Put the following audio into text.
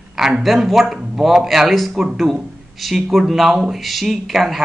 And then what Bob Alice could do, she can.